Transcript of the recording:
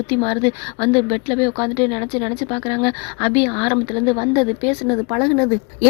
புத்தி மாறுது. வந்து பெட்டில் போய் உட்காந்துட்டு நினச்சி நினச்சி பார்க்குறாங்க. அபி ஆரம்பத்துலேருந்து வந்தது, பேசுனது, பழகுனது.